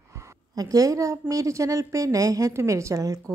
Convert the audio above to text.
अगर आप मेरे चैनल पे नए हैं तो मेरे चैनल को।